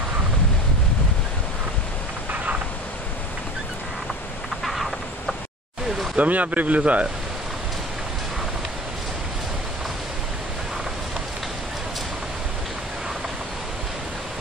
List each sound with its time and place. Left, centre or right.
4.6 s fowl: centre
6.1 s speech: right